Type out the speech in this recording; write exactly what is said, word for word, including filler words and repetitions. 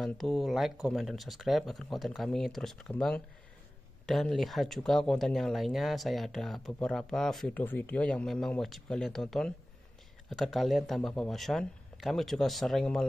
Bantu like, komen, dan subscribe agar konten kami terus berkembang. Dan lihat juga konten yang lainnya. Saya ada beberapa video-video yang memang wajib kalian tonton agar kalian tambah wawasan. Kami juga sering.